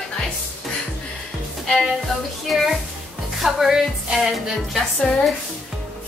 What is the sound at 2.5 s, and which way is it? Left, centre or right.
Music, centre.